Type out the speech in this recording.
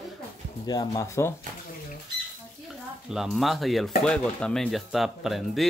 Ya amasó la masa y el fuego también ya está prendido.